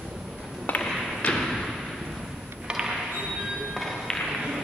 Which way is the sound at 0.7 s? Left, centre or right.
Left.